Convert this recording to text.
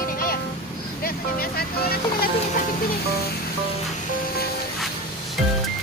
Sini, ayo. Lihat senyumnya satu, lihat sini, lihat sini, samping sini.